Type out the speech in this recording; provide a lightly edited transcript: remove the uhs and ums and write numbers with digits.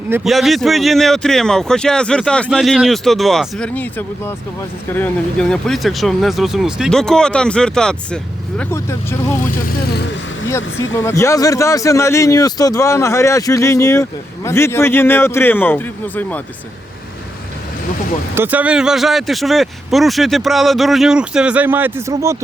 Не Я відповіді не отримав, хоча я звертався на лінію 102. Зверніться, будь ласка, в Гайсинське районне відділення поліції, якщо вам не зрозуміло. Скільки вам До кого там звертатися? Заходьте в чергову частину, є згідно наказу. Я звертався на лінію 102, на гарячу лінію, Послухайте, в мене є робота, відповіді не якою отримав. Потрібно займатися. До побачення. То це ви вважаєте, що ви порушуєте правила дорожнього руху, це ви займаєтесь роботою?